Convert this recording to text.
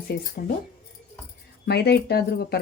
ಸೇರಿಸ್ಕೊಂಡು ಮೈದಾ ಹಿಟ್ಟಾದರೂ.